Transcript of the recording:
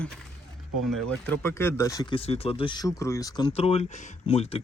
Повний електропакет, датчики світла, дощу, круїз-контроль, мульти.